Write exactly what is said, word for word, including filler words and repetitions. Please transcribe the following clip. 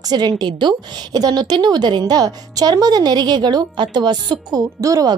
Accident ಇದ್ದು ಇದನ್ನು ತಿನ್ನುವುದರಿಂದ ಚರ್ಮದ ನೆರಿಗೆಗಳು ಅಥವಾ ಸುಕ್ಕು ದೂರವಾಗುತ್ತದೆ.